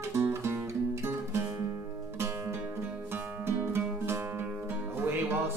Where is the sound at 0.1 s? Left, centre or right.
Right.